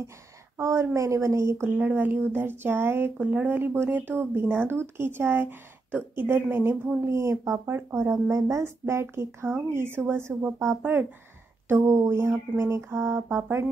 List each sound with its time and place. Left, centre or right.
0.6 s a woman's voice: right
1.8 s speech: right
11.9 s speech: right